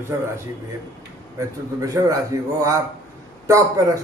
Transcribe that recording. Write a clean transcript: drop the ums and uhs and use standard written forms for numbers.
वृषभ राशि भी है, तो वृषभ राशि को आप टॉप पर रख।